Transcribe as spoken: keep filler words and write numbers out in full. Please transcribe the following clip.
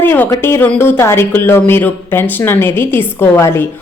ఒకటి రెండు తారీఖుల్లో మీరు పెన్షన్ అనేది తీసుకోవాలి.